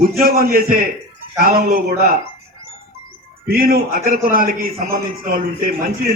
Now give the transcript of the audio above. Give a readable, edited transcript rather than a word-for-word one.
ఉద్యోగం చేసే కాలంలో కూడా పీను అగ్రకులానికి సంబంధించిన వాళ్ళు ఉంటే మంచి.